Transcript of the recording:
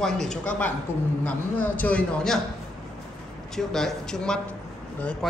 Quanh để cho các bạn cùng ngắm chơi nó nhá. Trước đấy, trước mắt đấy, quay.